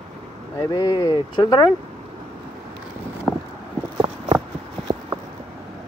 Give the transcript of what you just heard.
Maybe children?